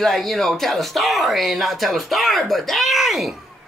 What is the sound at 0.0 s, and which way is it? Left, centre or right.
Speech, centre.